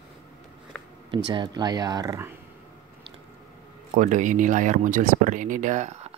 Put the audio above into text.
Pencet layar kode ini, layar muncul seperti ini. Dia.